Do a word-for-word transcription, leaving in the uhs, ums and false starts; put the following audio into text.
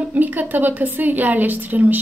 Mika tabakası yerleştirilmiş.